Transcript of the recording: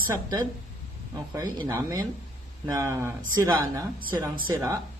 Accepted, okay, inamin na sira na, sirang-sira.